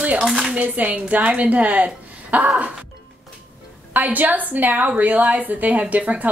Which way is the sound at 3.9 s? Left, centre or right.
Right.